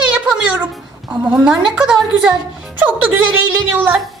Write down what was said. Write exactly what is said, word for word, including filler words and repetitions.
Yapamıyorum. Ama onlar ne kadar güzel. Çok da güzel eğleniyorlar.